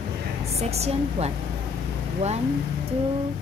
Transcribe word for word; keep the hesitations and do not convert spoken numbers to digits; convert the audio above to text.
Section one. One, two,